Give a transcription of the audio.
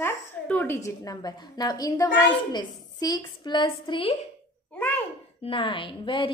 Are two digit number. Now in the ones place, 6 plus 3? 9. 9. Very